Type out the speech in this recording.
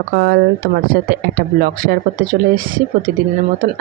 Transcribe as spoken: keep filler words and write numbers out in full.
সকাল তোমাদের সাথে একটা ব্লগ শেয়ার করতে চলে এসেছি প্রতিদিনের মতন।